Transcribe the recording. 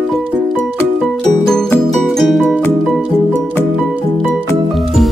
(no speech)